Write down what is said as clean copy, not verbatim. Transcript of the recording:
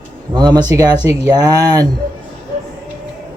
Mga masigasig, yan.